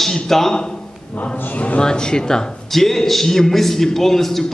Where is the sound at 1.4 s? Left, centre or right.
Left.